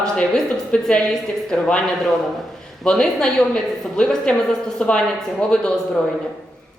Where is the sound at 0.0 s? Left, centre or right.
Centre.